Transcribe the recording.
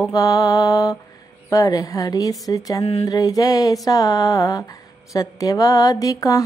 होगा। पर हरिश्चंद्र जैसा सत्यवादी कहाँ।